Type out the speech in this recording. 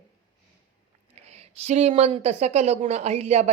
श्रीमंत सकल गुण अहिल्याबाई.